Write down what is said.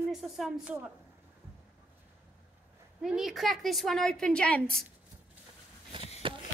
This of some sort. We need to crack this one open, James.